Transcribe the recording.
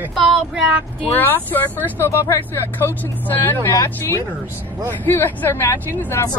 Football practice. We're off to our first football practice. We got coach and son matching. Like twinners. Look. You guys are matching. Is that on